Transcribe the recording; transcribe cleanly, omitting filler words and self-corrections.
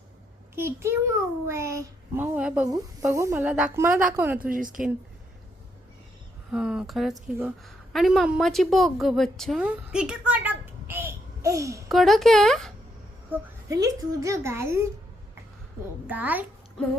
किती मऊ आहे. मऊ आहे. बघू बघू, मला दाखव ना तुझी स्किन. हां, खरंच की ग. आणि मम्माची बघ ग बच्चा. किती कडक आहे. कडक आहे. हो, आणि तुझं गाल गाल.